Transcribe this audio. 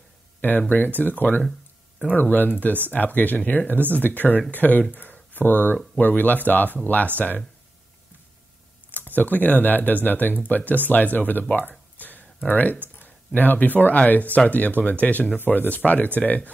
and bring it to the corner. I'm going to run this application here, and this is the current code for where we left off last time. So clicking on that does nothing, but just slides over the bar. All right. Now, before I start the implementation for this project today,